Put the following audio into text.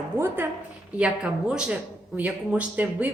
Робота, яку можете ви.